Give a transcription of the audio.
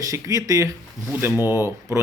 Квіти, будемо про